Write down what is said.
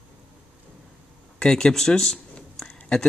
Okay, Kipsters, at